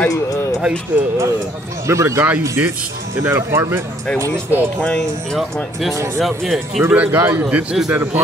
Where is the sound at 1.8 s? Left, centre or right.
Right.